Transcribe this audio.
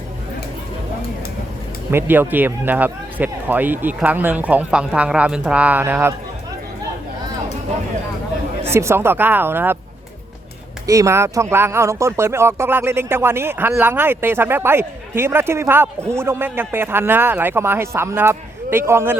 เม็ดเดียวเกมนะครับ set point อีกครั้งหนึ่งของฝั่งทางรามอินทรานะครับ 12-9 นะครับ จี้มาช่องกลาง เอ้าน้องต้นเปิดไม่ออกต้องลากเล่นๆจังหวะนี้หันหลังให้เตะสันแม็กไป ทีมรัชวิภาพโอ้โหน้องแม็กยังเปทันนะฮะไหลเข้ามาให้ซ้ำนะครับ ติ๊กอองเงิน